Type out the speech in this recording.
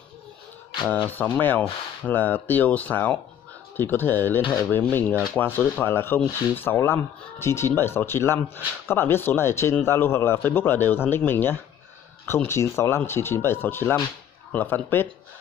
sáo mèo hay là tiêu sáo thì có thể liên hệ với mình qua số điện thoại là 0965 997 695. Các bạn viết số này trên Zalo hoặc là Facebook là đều ra nick mình nhé. 0965 997 695 hoặc là fanpage.